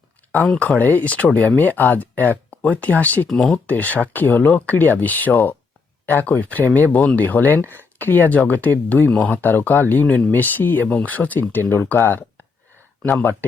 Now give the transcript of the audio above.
ওয়াংখেড়ে স্টেডিয়ামে আজ এক ঐতিহাসিক মুহূর্তের সাক্ষী হল ক্রীড়া বিশ্ব। একই ফ্রেমে বন্দী হলেন ক্রীড়া জগতের দুই মহাতারকা লিওনেল মেসি এবং সচিন টেন্ডুলকার। নাম্বার।